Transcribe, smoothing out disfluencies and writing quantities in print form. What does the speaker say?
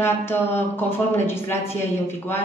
Conform legislației în vigoare.